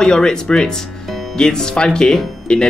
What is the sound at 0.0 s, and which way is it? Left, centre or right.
Speech, centre.